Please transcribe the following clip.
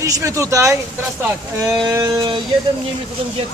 Byliśmy tutaj, teraz tak, jeden Niemiec, jeden.